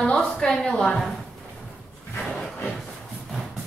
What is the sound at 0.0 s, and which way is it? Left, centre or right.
A woman's voice, centre.